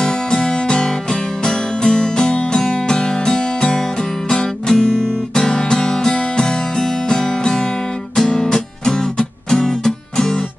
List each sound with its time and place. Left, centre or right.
0.0 s music: centre